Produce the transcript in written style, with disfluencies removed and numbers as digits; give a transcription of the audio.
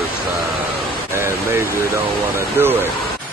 Time. And Major don't want to do it.